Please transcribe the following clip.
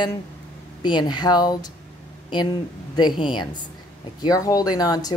Being held in the hands. Like you're holding on to